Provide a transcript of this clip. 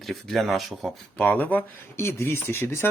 для нашого палива і 260.